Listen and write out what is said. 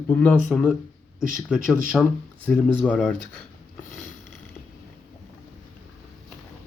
Bundan sonra ışıkla çalışan zilimiz var artık.